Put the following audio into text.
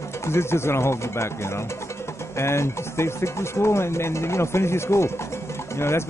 because it's just going to hold you back. And stick to school and finish your school. That's